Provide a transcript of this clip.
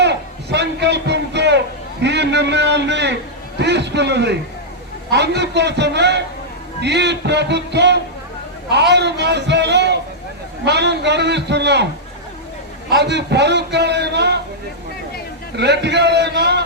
సంకల్పంతో ఈ నిర్ణయాన్ని తీసుకున్నది. అందుకోసమే ఈ ప్రభుత్వం 6 మాసాలు మనం గడువిస్తున్నాం. అది ఫరూక్ గారైనా, రెడ్డి గారైనా.